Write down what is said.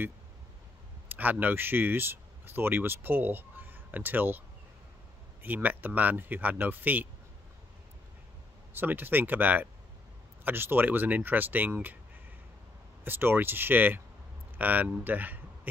Had no shoes thought he was poor until he met the man who had no feet. Something to think about. I just thought it was an interesting story to share, and